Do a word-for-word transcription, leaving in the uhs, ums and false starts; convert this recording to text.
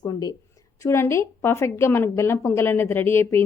చూడండి, పర్ఫెక్ట్గా మనకు బెల్లం పొంగల్ అనేది రెడీ అయిపోయింది.